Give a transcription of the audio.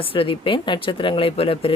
ஆசீர்வதிப்பேன், நட்சத்திரங்களைப் போல.